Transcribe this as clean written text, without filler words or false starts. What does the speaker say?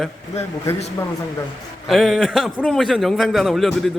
네, 뭐 120만 원 상당. 예, 프로모션 영상도 하나 올려드리도록.